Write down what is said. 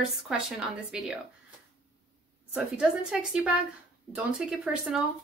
First question on this video. So if he doesn't text you back, don't take it personal.